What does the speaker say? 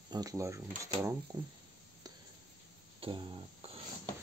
Отлаживаем в сторонку. Так.